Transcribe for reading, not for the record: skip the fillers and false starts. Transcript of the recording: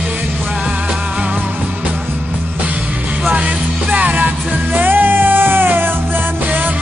Ground. But it's better to live than never.